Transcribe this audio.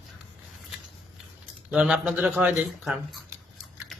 ধরেন আপনাদেরও খাওয়াই দিই, খান।